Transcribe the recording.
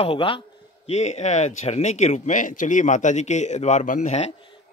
होगा ये झरने के रूप में। चलिए माता जी के द्वार बंद हैं।